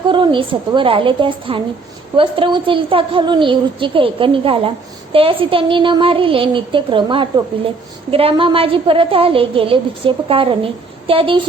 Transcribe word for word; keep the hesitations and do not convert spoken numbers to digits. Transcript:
करुनी सत्वर आले त्या स्थानी. वस्त्र उचलिता खालून वृश्चिक एक निघाला. तयासी त्यांनी न मारिले, नित्यक्रम आटोपिले. ग्रामा माझी परत आले, गेले भिक्षे कारणे. त्या दिवशी.